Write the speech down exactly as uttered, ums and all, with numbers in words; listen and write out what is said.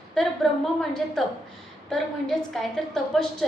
तर ब्रह्म म्हणजे तप, तर म्हणजेच काय, तर तपश्चर्या.